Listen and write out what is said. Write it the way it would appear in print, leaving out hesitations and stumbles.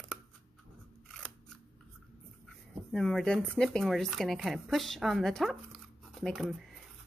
Then when we're done snipping, we're just going to kind of push on the top to make them